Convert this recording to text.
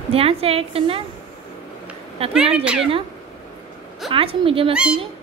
ध्यान से ऐड करना है ताकि हाथ जले ना। आँच हम मीडियम रखेंगे।